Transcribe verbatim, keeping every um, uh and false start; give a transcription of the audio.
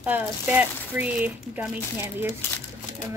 Uh, fat-free gummy candies. And